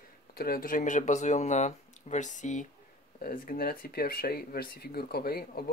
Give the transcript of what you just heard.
które w dużej mierze bazują na wersji z generacji pierwszej, wersji figurkowej.